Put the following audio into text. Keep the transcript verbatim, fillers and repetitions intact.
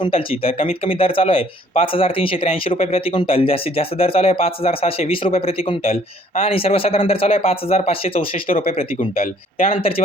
क्विंटलची. तर कमीत कमी दर चालू आहे पाच हजार तीनशे त्र्याऐंशी रुपये प्रति क्विंटल, जास्तीत जास्त दर चालू आहे पाच हजार सहाशे वीस रुपये प्रति क्विंटल आणि सर्वसाधारण दर चालू आहे पाच हजार पाचशे चौसष्ट रुपये प्रति क्विंटल. त्यानंतरची.